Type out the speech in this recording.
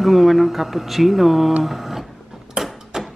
Gumawa ng cappuccino.